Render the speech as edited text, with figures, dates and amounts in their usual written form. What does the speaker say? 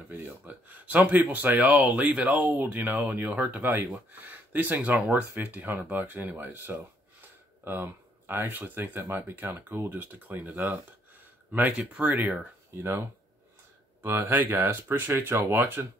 Video. But some people say, oh, leave it old, you know, and you'll hurt the value. Well, these things aren't worth 50, 100 bucks anyway. So I actually think that might be kind of cool just to clean it up, make it prettier, you know. But hey, guys, appreciate y'all watching.